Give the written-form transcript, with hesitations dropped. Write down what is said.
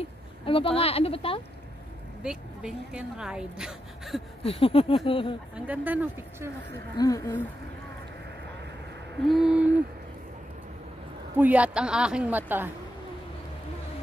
Ano ba nga? Ano ba to? Big Binken Ride. Ang ganda ng picture mo, diba? Puyat ang aking mata.